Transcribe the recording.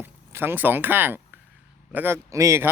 ทั้งสองข้าง แล้วก็นี่ครับ